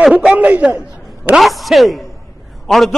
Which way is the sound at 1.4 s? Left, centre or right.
Centre.